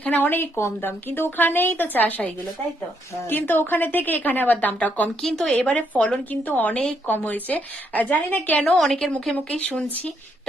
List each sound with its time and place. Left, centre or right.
0.0 s speech: left
5.2 s speech: centre
5.5 s a woman's voice: left
8.8 s a woman's voice: centre
9.3 s a woman's voice: centre